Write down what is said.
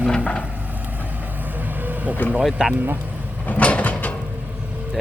โอ้เป็น100 ตันเนาะ